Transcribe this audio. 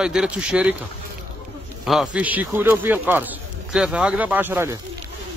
دارته الشركة. ها فيه الشيكولا وفيه القارص، ثلاثة هكذا ب 10,000.